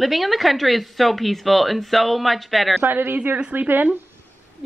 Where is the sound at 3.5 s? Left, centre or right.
Right.